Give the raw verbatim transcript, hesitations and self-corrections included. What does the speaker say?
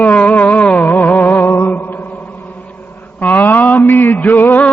আমি।